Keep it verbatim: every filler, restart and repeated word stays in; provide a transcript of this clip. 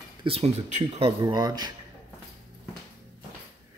This one's a two-car garage.